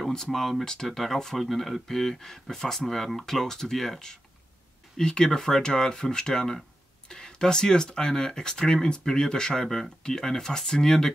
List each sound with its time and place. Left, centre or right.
0.1 s speech: centre